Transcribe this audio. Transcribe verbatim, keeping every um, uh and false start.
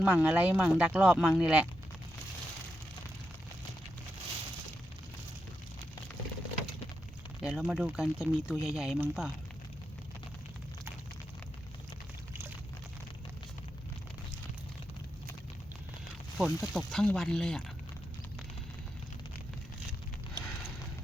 มั่งอะไรมั่งดักรอบมั่งนี่แหละ เดี๋ยวเรามาดูกันจะมีตัวใหญ่ๆมั้งเปล่า ฝนก็ตกทั้งวันเลยอะ